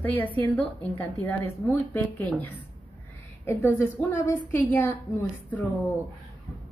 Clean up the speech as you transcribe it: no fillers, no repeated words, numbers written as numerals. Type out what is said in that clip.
Estoy haciendo en cantidades muy pequeñas. Entonces, una vez que ya nuestro